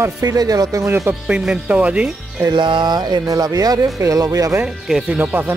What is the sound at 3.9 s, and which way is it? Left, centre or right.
Speech, right.